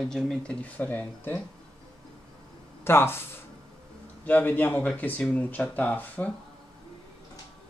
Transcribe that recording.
Leggermente differente. Tough. Già vediamo perché si pronuncia tough.